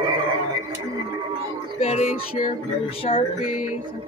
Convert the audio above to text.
Betty Sharpie.